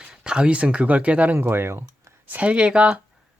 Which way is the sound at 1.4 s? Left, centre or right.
Right.